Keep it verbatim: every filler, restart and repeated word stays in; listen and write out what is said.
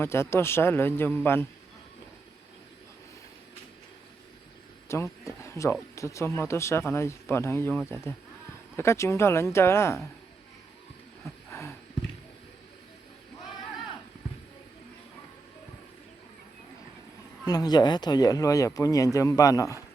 Chả tôi sẽ lên giùm ban chúng rõ cho mà tôi sẽ khả năng bọn thằng dùng chả thế thế các chúng cho lên chơi đó. Nó dễ thôi dễ lo dễ bù nhìn giùm ban nó.